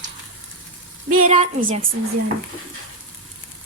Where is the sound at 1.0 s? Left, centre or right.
Right.